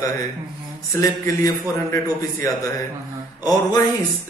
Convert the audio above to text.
है, स्लैब के लिए 400 OPC आता है और वही।